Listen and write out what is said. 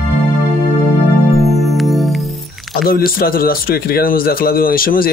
Adobe Illustrator dasturiga kirganimizda qiladigan ishimiz.